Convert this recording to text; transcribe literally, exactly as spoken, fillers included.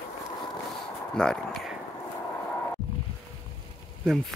Nightingale. Them.